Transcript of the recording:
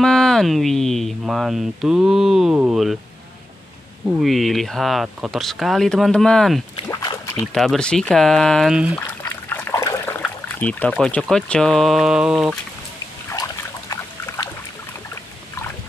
Wih, mantul. Wih, lihat, kotor sekali teman-teman. Kita bersihkan. Kita kocok-kocok.